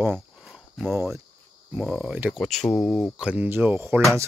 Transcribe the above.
뭐 이렇게 고추 건조 혼란.